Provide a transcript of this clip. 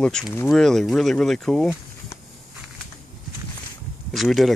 Looks really, really, really cool is we did a